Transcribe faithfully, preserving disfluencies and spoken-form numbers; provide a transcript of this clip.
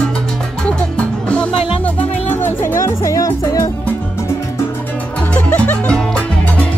Están bailando, están bailando el señor, señor, señor.